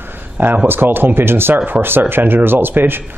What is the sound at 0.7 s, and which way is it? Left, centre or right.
A man's voice, right.